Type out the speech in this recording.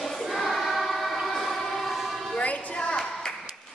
Great job.